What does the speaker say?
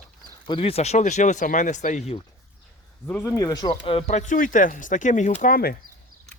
Подивіться, що лишилося в мене з цієї гілки. Зрозуміли, що працюйте з такими гілками.